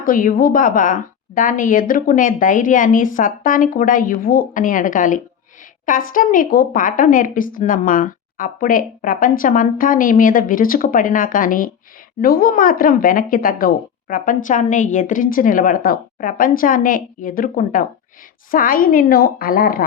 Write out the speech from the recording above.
నాకు ఇవ్వు బాబా, దాన్ని ఎదుర్కొనే ధైర్యాన్ని, సత్తాని కూడా ఇవ్వు అని అడగాలి. కష్టం నీకు పాఠం నేర్పిస్తుందమ్మా. అప్పుడే ప్రపంచమంతా నీ మీద విరుచుకుపడినా కానీ నువ్వు మాత్రం వెనక్కి తగ్గవు. ప్రపంచాన్నే ఎదిరించి నిలబడతావు, ప్రపంచాన్నే ఎదుర్కొంటావు. సాయి నిన్ను అలా.